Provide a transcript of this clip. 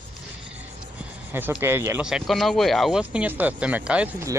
Eso que es hielo seco, ¿no, güey? Aguas, puñetas, te me caes.